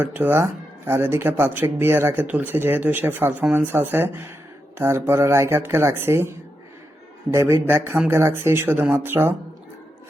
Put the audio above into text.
আর এদিকে প্যাট্রিক ভিয়েরাকে তুলছি, যেহেতু সে পারফরমেন্স আছে। তারপরে রাইকার্ডকে রাখছি, ডেভিড বেকহামকে রাখছি শুধুমাত্র।